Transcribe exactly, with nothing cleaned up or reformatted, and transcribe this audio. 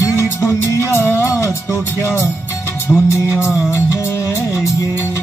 दुनिया तो क्या दुनिया है ये।